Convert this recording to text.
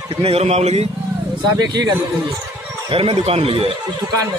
कितने घरों में आग लगी? साहब एक ही घर में लगी। घर में दुकान में लगी है? दुकान में।